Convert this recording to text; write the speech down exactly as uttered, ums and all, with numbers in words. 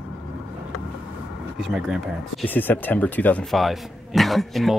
These are my grandparents. This is September two thousand five in, in